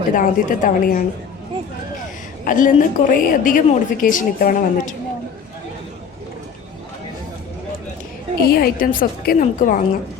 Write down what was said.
ഇത് ആദ്യത്തെ തവണയാണ്. അതിൽ നിന്ന് കുറേ അധികം മോഡിഫിക്കേഷൻ ഇത്തവണ വന്നിട്ടുണ്ട്. ഈ ഐറ്റംസൊക്കെ നമുക്ക് വാങ്ങാം.